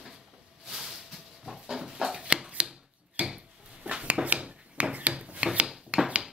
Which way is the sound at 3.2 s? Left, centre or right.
Right.